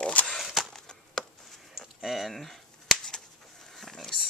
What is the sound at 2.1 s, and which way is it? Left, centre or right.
Cap gun, centre.